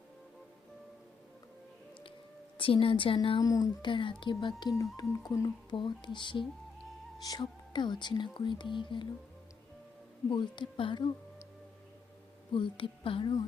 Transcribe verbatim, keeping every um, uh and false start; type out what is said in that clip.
চেনা জানা মনটার আঁকে বাঁকে নতুন কোনো পথ এসে সবটা অচেনা করে দিয়ে গেল। বলতে পারো, বলতে পারো?